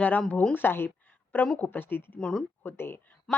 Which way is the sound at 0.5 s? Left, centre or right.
Left.